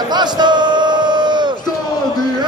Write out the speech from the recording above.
Faster!